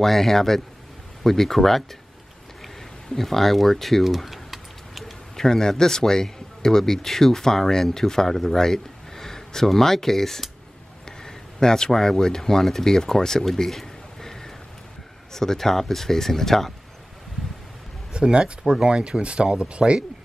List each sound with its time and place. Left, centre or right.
0.0 s a man's voice: centre
3.2 s typing: centre
5.3 s a man's voice: centre
18.1 s speech: centre